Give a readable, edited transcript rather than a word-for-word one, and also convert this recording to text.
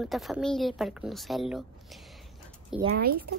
Otra familia para conocerlo. Y ahí está.